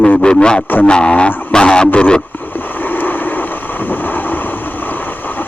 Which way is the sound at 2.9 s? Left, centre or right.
Left.